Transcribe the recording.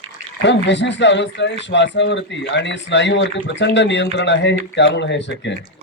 खूप विशिष्ट अवस्था आहे. श्वासावरती आणि स्नायूवरती प्रचंड नियंत्रण आहे, त्यामुळे हे शक्य आहे.